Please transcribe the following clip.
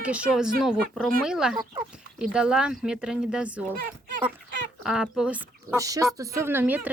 Що знову промила і дала метронідазол. А що стосовно.